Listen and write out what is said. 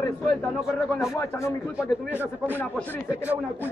Resuelta, no perreo con la guacha, no es mi culpa que tu vieja se ponga una pollera y se crea una.